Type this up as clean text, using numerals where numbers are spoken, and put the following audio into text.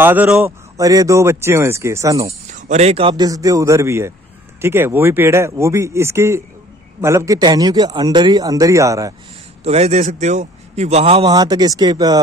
Father हो और ये दो बच्चे हो इसके, सन हो, और एक आप देख सकते हो उधर भी है, ठीक है, वो भी पेड़ है, वो भी इसके मतलब कि टहनियों के अंदर ही आ रहा है। तो गाइस देख सकते हो कि वहां तक इसके।